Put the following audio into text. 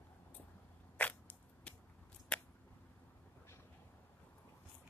(no speech)